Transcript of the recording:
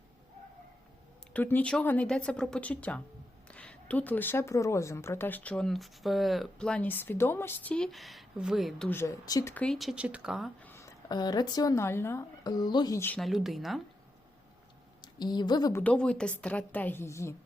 Тут нічого не йдеться про почуття. Тут лише про розум, про те, що в плані свідомості ви дуже чіткий чи чітка, раціональна, логічна людина, і ви вибудовуєте стратегії.